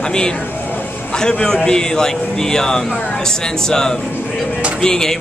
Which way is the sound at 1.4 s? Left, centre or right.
Centre.